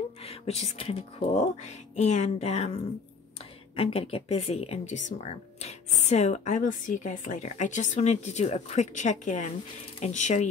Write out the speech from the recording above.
which is kind of cool. And I'm going to get busy and do some more. So I will see you guys later. I just wanted to do a quick check-in and show you.